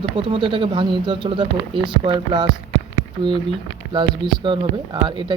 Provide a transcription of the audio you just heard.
তো প্রথমত এটাকে ভাঙিয়ে তো চলো দেখো, a square plus two a b plus b square হবে, আর এটা।